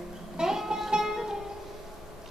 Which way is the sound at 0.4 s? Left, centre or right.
Centre.